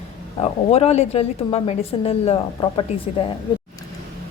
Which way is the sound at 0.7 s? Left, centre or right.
Left.